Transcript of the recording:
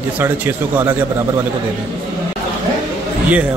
ये 650 का अलग है, बराबर वाले को देना है। ये है।